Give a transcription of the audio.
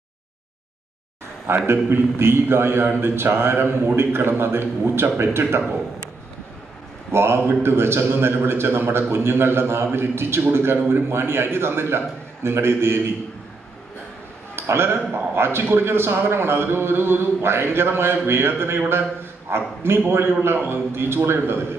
അടുപ്പിൽ തീ കായാണ്ട് ചാരം മൂടിക്കിടന്നതിൽ പൂച്ച പെറ്റിട്ടപ്പോ വാവിട്ട് വിശന്ന് നിലവിളിച്ച നമ്മുടെ കുഞ്ഞുങ്ങളുടെ നാവിൽ ഇറ്റിച്ചു കൊടുക്കാൻ ഒരു മണി അരി തന്നില്ല നിങ്ങളുടെ ഈ ദേവി. വളരെ വാച്ചിക്കുറിക്കുന്ന സാധനമാണ്. അതൊരു ഒരു ഒരു ഭയങ്കരമായ വേദനയുടെ അഗ്നി പോലെയുള്ള തീച്ചൂളയുണ്ട് അതിൽ.